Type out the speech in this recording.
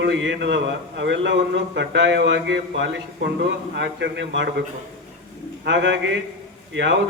ಏನದವ ಅವೆಲ್ಲವನ್ನು ಕಡ್ಡಾಯವಾಗಿ ಪಾಲಿಸಿಕೊಂಡು ಆಚರಣೆ ಮಾಡಬೇಕು. ಹಾಗಾಗಿ ಯಾವ.